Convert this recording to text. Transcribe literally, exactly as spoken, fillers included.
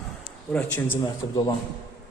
Bura ikinci mərtəbədə olan.